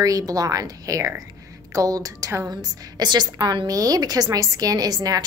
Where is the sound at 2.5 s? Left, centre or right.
Right.